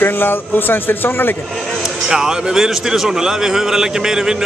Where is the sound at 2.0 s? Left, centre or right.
Centre.